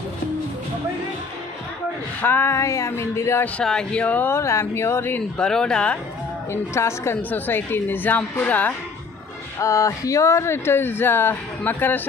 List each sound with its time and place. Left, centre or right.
2.2 s speech: left
2.5 s music: left
3.6 s speech: centre
4.0 s a woman's voice: left
4.3 s speech: left
5.4 s speech: centre
6.5 s speech: left
7.2 s a woman's voice: left
9.6 s speech: left